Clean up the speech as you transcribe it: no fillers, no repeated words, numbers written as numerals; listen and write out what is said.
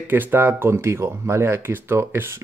Que está contigo, ¿vale? Aquí esto es